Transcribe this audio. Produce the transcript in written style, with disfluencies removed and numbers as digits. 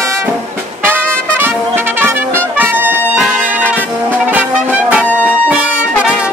(no speech)